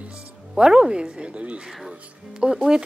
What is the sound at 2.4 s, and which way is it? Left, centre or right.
Speech, centre.